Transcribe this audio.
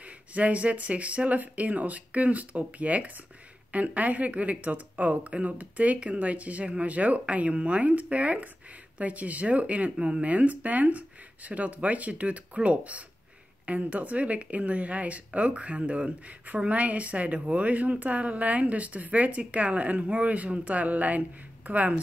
Zij zet zichzelf in als kunstobject. En eigenlijk wil ik dat ook. En dat betekent dat je zeg maar zo aan je mind werkt. Dat je zo in het moment bent, zodat wat je doet klopt. En dat wil ik in de reis ook gaan doen. Voor mij is zij de horizontale lijn. Dus de verticale en horizontale lijn kwamen.